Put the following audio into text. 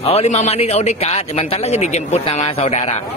Oh, 5 menit, oh dekat. Bentar lagi dijemput sama saudara.